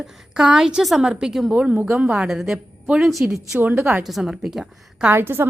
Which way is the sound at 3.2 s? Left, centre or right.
Right.